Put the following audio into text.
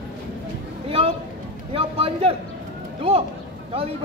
Tiap Banjar dua kali.